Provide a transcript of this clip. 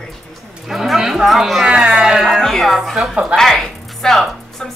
Introducing me. No problem. Yeah. I love you. So polite. All right, so some